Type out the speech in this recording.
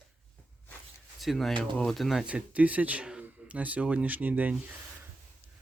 Ціна його 11 тисяч на сьогоднішній день.